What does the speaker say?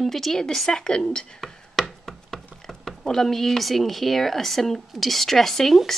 Video the second. All I'm using here are some Distress inks.